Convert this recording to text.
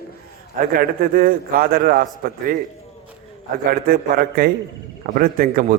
அதுக்கு அடுத்தது காதர் ஆஸ்பத்திரி, அதுக்கு அடுத்து பறக்கை, அப்புறம் தெங்கம்புதூர்.